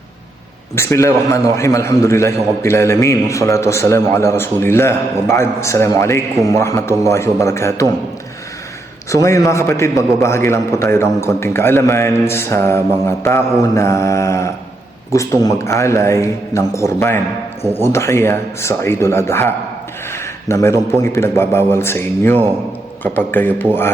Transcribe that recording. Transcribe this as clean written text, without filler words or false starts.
Bismillahirrahmanirrahim. Alhamdulillahi Rabbil Alamin. Wassalatu wassalamu ala Rasulillah. Wa ba'd. Assalamu alaikum warahmatullahi wabarakatuh. So ngayon mga kapatid, magbabahagi lang po tayo ng konting kaalaman sa mga tao na gustong mag-alay ng kurban o udhiya sa Eidul Adha na meron pong ipinagbabawal sa inyo kapag kayo po.